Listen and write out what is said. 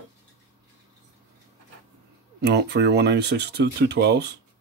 No, for your 196 to the 212s.